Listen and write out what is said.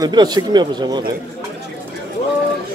Biraz çekim yapacağım abi.